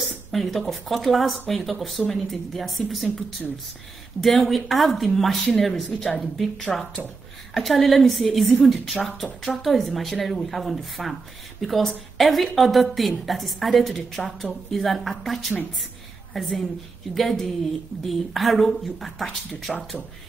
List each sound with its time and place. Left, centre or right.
0.3 s speech: centre
7.5 s speech: centre
16.3 s speech: centre
19.7 s speech: left